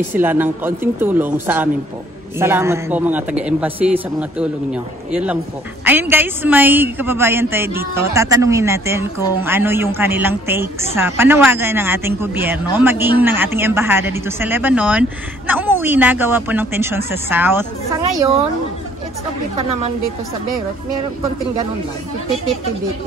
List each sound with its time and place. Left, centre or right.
0.1 s a woman's voice: centre